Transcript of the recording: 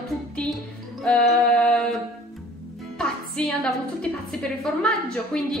Tutti pazzi, andavano tutti pazzi per il formaggio, quindi